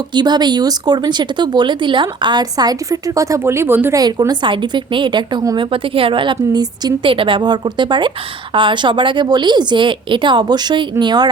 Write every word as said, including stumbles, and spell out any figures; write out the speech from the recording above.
কিভাবে ইউজ করবেন সেটা তো বলে দিলাম। আর সাইড ইফেক্টের কথা বলি বন্ধুরা, এর কোনো সাইড ইফেক্ট নেই। এটা একটা homeopathic hair oil, আপনি নিশ্চিন্তে এটা ব্যবহার করতে পারেন। আর সবার আগে বলি যে এটা অবশ্যই নেওয়ার।